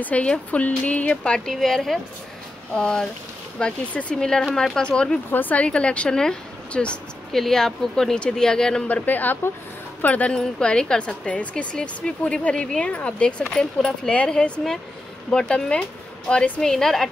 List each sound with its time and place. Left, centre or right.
0.0 s speech: centre
5.3 s speech: left
8.8 s a woman's voice: left
16.7 s a woman's voice: centre